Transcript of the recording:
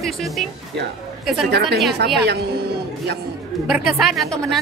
Syuting? Ya. Kesan-kesannya, secara teknis apa yang berkesan atau menantang?